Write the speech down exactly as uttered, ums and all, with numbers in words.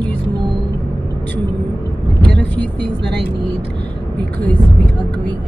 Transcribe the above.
Mall to get a few things that I need because we are going.